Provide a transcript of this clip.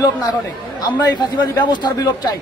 বিলোপ না ঘটে। আমরা এই ফ্যাসিবাদী ব্যবস্থার বিলোপ চাই।